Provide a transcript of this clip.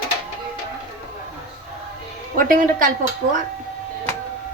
ఒట్టిమిరపకాయల పప్పు.